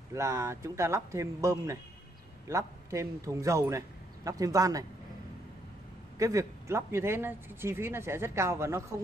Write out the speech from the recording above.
Là chúng ta lắp thêm bơm này, lắp thêm thùng dầu này, lắp thêm van này. Cái việc lắp như thế nó chi phí nó sẽ rất cao và nó không.